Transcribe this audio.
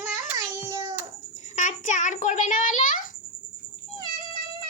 আচ্ছা, আর করবে না বলো।